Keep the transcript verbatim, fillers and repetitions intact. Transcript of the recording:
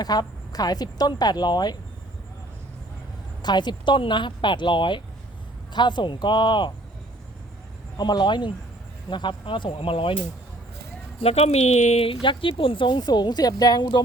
นะครับ ขายสิบต้นแปดร้อย ขายสิบต้นนะแปดร้อย ค่าส่งก็ เอามาร้อยหนึ่ง นะครับค่าส่งเอามาร้อยหนึ่ง แล้วก็มียักษ์ญี่ปุ่นทรงสูงเสียบแดงอุดม